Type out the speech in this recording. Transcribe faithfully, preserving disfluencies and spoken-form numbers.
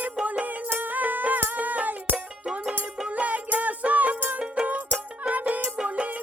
বলি নাই, তুমি ভুলে গেছো বন্ধু, আমি বলি।